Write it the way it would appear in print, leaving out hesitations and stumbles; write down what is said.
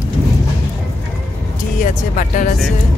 টি আছে, বাটার আছে।